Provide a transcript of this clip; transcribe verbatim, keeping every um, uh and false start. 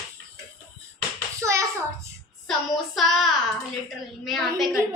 Soya sauce. Samosa literally मैं यहाँ पे कर।